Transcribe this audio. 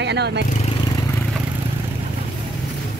Ano, may.